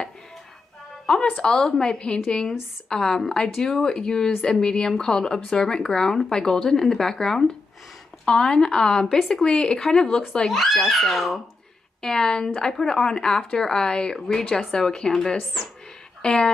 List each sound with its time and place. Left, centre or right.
1.3 s a woman's voice: left
10.5 s speech: centre
12.0 s a woman's voice: centre
14.2 s speech: centre